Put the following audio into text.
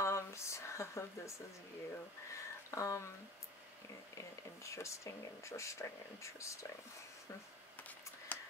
So this is you. Interesting, interesting, interesting.